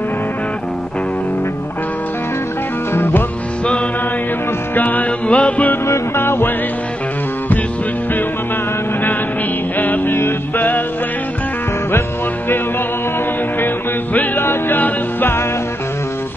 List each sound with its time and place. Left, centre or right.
2.9 s music: left
4.7 s music: left
5.9 s music: left
9.8 s music: left
14.1 s music: left